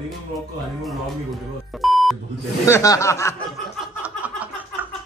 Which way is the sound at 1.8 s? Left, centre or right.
Centre.